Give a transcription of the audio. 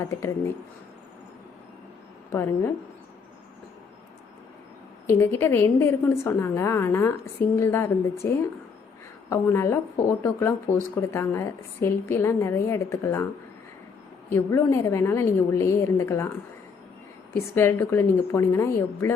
பார்த்துட்டு இருந்தேன். பாருங்கள், எங்ககிட்ட ரெண்டு இருக்குன்னு சொன்னாங்க, ஆனால் சிங்கிள் தான் இருந்துச்சு. அவங்க நல்லா ஃபோட்டோக்கெலாம் போஸ் கொடுத்தாங்க. செல்ஃபியெல்லாம் நிறைய எடுத்துக்கலாம். எவ்வளோ நேரம் வேணாலும் நீங்கள் உள்ளேயே இருந்துக்கலாம். ஃபிஷ் வேர்ல்டுக்குள்ளே நீங்கள் போனீங்கன்னா எவ்வளோ.